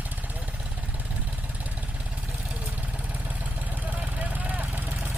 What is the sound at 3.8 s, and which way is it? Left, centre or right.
Vehicle, right.